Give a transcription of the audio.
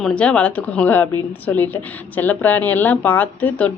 முடிஞ்சால் வளர்த்துக்கோங்க அப்படின்னு சொல்லிட்டு செல்லப்பிராணியெல்லாம் பார்த்து தொட்டு.